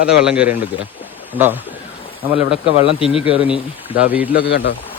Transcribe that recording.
വെള്ളം കയറിയുണ്ട് കണ്ടോ. നമ്മളിവിടെയൊക്കെ വെള്ളം തിങ്ങി കയറി. നീ ഇതാ വീട്ടിലൊക്കെ കണ്ടോ.